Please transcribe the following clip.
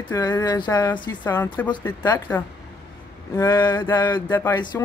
J'assiste à un très beau spectacle d'apparition.